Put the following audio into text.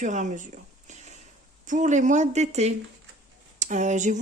Fur et à mesure. Pour les mois d'été, j'ai voulu